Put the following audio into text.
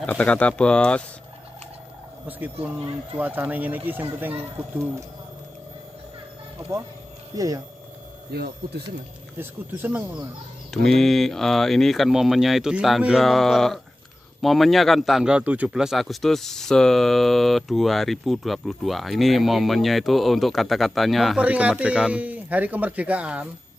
Kata-kata, Bos. Meskipun cuacanya ngene iki, sing penting kudu apa? Iya ya. Ya kudu seneng. Wis kudu seneng ngono. Demi ini kan momennya itu Demi tanggal momennya kan tanggal 17 Agustus 2022. Ini momennya itu untuk kata-katanya hari kemerdekaan. Hari kemerdekaan.